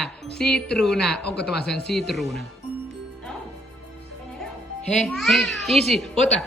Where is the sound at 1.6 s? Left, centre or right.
Left.